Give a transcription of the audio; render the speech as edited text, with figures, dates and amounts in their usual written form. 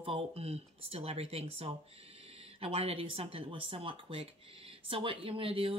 vote and still everything. So I wanted to do something that was somewhat quick. So what I'm going to do